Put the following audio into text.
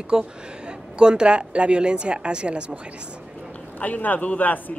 Contra la violencia hacia las mujeres. Hay una duda si